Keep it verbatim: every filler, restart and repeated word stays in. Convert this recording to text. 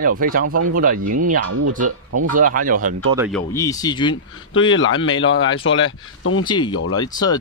有非常丰富的营养物质，同时含有很多的有益细菌。对于蓝莓来说呢，冬季有了彻。